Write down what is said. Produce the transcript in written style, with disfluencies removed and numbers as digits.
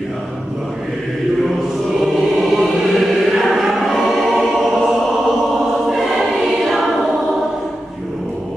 Mirando aquellos ojos de mi amor.